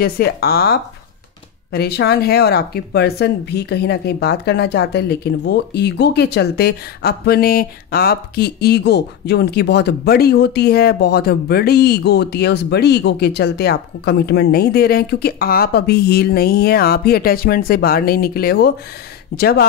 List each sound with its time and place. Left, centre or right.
0.0 s speech: left